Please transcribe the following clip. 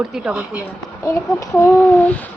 ভর্তি টগর ফুলের। এরকম ফুল।